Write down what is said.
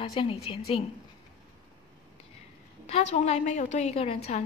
向你前进。他从来没有对一个人产。